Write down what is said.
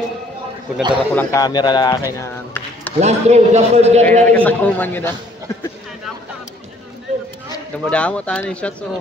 Kung nadara ko lang camera, lalaki na. Last throw, jumpers get ready. Kasakuman gid ah. Damo-damo tani shots, oh.